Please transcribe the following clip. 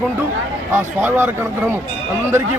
ఆ స్వామివారి అనుగ్రహం అందరికీ.